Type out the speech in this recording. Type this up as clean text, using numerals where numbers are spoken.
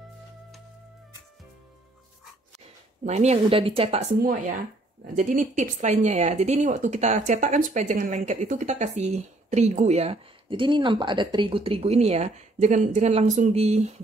Nah, ini yang udah dicetak semua ya. Nah, jadi ini tips lainnya ya. Jadi ini waktu kita cetak kan supaya jangan lengket itu kita kasih terigu ya. Jadi ini nampak ada terigu-terigu ini ya. Jangan langsung.